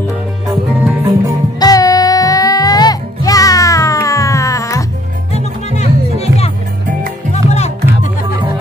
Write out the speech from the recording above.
Ya. Mau kemana? Sini aja. Nggak boleh.